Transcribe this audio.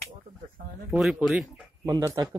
पूरी पूरी मंदिर तक।